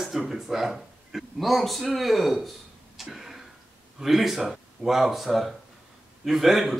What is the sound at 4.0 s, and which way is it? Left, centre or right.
Speech, centre.